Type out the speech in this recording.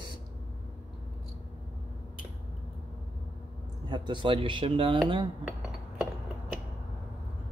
You have to slide your shim down in there.